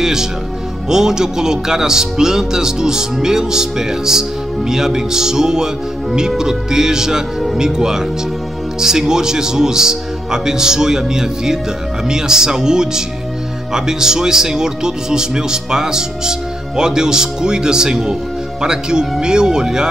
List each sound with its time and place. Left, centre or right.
0.0 s speech: centre